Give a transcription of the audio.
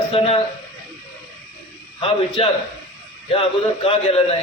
असताना हा विचार या अगोदर का केला नाही?